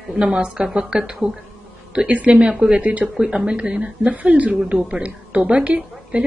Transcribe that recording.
नमाज का वक्त हो। तो इसलिए मैं आपको कहती हूँ जब कोई अमल करे ना, नफल जरूर दो पढ़े, तौबा के पहले।